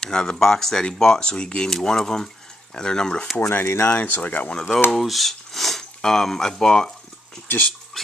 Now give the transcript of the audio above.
And out of the box that he bought, so he gave me one of them. And they're numbered to 499, so I got one of those. I bought just.